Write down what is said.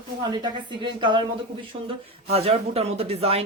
200 টাকা। Sea green কালারের মধ্যে খুবই সুন্দর হাজার বুটার মধ্যে ডিজাইন।